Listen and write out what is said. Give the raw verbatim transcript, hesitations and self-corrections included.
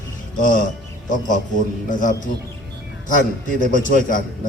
ก็ต้องขอบคุณนะครับทุก ท่านที่ได้มาช่วยกัน